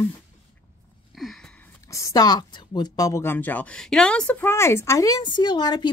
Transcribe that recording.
Stocked with bubblegum gel. You know, I was surprised. I didn't see a lot of people.